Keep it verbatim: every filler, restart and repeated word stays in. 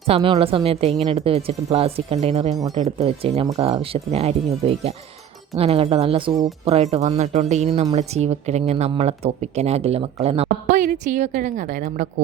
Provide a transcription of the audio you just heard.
സമയമുള്ള സമയത്ത് ഇങ്ങനെ എടുത്ത് വെച്ചിട്ട് പ്ലാസ്റ്റിക് കണ്ടെയ്നർ അങ്ങോട്ട് എടുത്ത് വെച്ച് കഴിഞ്ഞാൽ നമുക്ക് ആവശ്യത്തിന് അരിഞ്ഞ് ഉപയോഗിക്കാം. അങ്ങനെ കേട്ടോ, നല്ല സൂപ്പറായിട്ട് വന്നിട്ടുണ്ട്. ഇനി നമ്മൾ ചീവക്കിഴങ്ങ് നമ്മളെ തോപ്പിക്കാനാകില്ല മക്കളെ. അപ്പോൾ ഇനി ചീവക്കിഴങ്ങ്, അതായത് നമ്മുടെ.